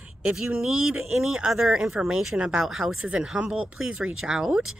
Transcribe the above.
If you need any other information about houses in Humboldt, please reach out.